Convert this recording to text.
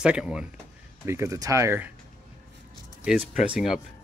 Second one, because the tire is pressing up.